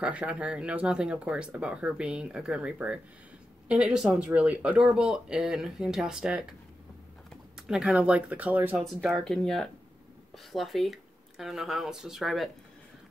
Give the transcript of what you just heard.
Crush on her and knows nothing, of course, about her being a Grim Reaper. And it just sounds really adorable and fantastic. And I kind of like the colors, how it's dark and yet fluffy. I don't know how else to describe it.